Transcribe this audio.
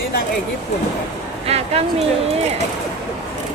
นี่นางเอกญี่ปุ่น อ่ะกล้องนี้